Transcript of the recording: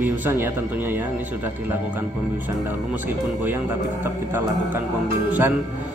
Pembiusan ya tentunya ya, ini sudah dilakukan pembiusan dahulu, meskipun goyang tapi tetap kita lakukan pembiusan.